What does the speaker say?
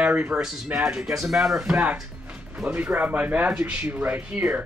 Larry versus Magic. As a matter of fact, let me grab my Magic shoe right here.